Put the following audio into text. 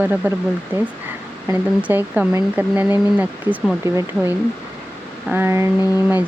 बरोबर बोलतेस. आणि तुमच्या एक कमेंट करण्याने मी नक्कीच मोटिवेट होईल. आणि.